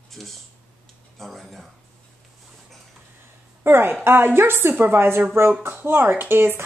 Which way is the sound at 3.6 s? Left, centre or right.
Right.